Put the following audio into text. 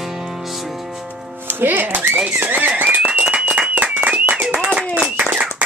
Sweet. Yeah. Thanks. Yeah.